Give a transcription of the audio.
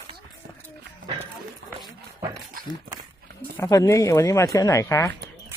อาคนนี้วันนี้มาเที่ยวไหนคะ?